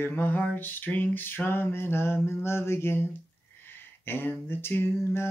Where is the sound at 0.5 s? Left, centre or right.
Left.